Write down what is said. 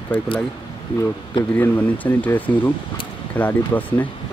तपाईँको लागि यो पेभिलियन भनिन्छ नि, ड्रेसिङ रुम, खेलाडी बस्ने।